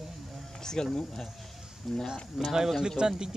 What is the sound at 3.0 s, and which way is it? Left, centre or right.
Speech, right.